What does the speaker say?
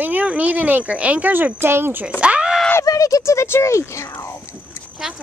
You don't need an anchor. Anchors are dangerous. Ah, I better get to the tree. Ow. Cats.